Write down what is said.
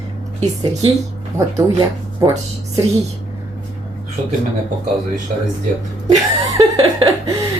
І Сергій готує борщ. Сергій, Що ти мене показуєш, раздет?